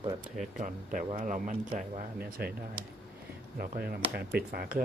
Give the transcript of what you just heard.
เปิด test ก่อน แต่ว่าเรามั่นใจว่าอันนี้ใช้ได้ เราก็จะทำการปิดฝาเครื่อง